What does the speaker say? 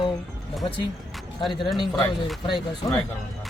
ને પછી સારી રીતે રનિંગ Fry. કરવું જોઈએ, ફ્રાય કરશો ને? ફ્રાય કરવાનું.